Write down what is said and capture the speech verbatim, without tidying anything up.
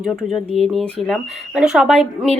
পুজো টুজো দিয়ে নিয়েছিলাম, মানে সবাই মিলে।